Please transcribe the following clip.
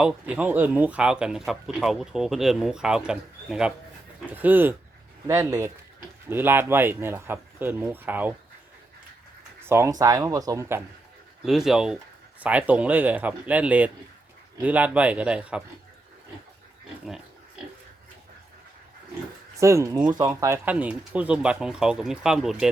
ที่เขาเอิ้นหมูขาวกันนะครับผู้เฒ่าผู้โทเพิ่นเอิ้นหมูขาวกันนะครับก็คือแลนเลดหรือลาดไว้เนี่ยแหละครับเอิ้นหมูขาว สองสายมาผสมกัน หรือจะเอาสายตรงเลยก็ได้ครับแลนเลด หรือลาดไว้ก็ได้ครับ นะ ซึ่งหมูสองสายพันธุ์นี้คุณสมบัติของเขาก็มีความโดดเด่น